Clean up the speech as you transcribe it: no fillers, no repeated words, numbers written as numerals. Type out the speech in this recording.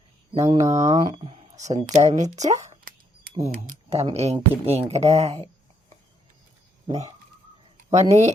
น้องๆ สนใจไหมจ๊ะ นี่ทำเองกินเองก็ได้ นี่ วันนี้